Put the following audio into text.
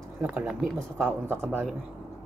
Nakalami ba sa kaon sa kabayo?